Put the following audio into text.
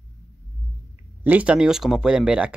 Listo amigos, como pueden ver acá.